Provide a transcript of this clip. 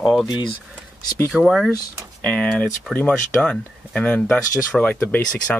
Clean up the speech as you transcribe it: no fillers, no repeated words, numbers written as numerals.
All these speaker wires, and it's pretty much done. And then that's just for like the basic sound.